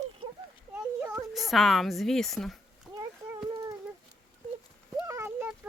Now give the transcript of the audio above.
Сам, звісно.